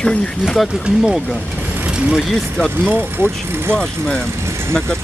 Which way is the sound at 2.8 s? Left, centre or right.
Right.